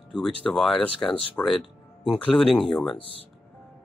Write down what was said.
to which the virus can spread, including humans.